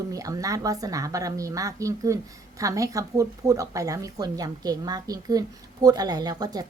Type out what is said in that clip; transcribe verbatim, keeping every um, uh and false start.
มีอำนาจวาสนาบารมีมากยิ่งขึ้นทำให้คำพูดพูดออกไปแล้วมีคนยำเกรงมากยิ่งขึ้น พูดอะไรแล้วก็จะ